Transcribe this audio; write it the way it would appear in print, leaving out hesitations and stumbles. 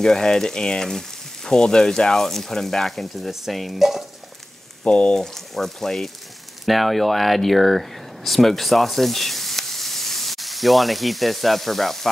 Go ahead and pull those out and put them back into the same bowl or plate. Now you'll add your smoked sausage. You'll want to heat this up for about